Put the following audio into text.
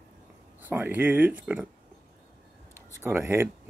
It's not huge, but it's got a head.